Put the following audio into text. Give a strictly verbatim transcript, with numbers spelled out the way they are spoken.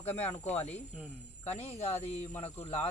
అనుకోవాలి. కానీ ఇక అది మనకు లాస్.